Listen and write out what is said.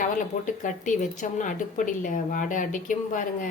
கவரில் போட்டு கட்டி வச்சோம்னா அடுப்படியில் வாடை அடிக்கும் பாருங்க.